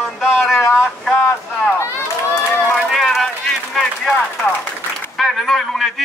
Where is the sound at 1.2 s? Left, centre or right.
Centre.